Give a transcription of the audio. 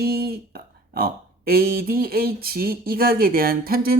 ADH 이각에 대한 탄젠트.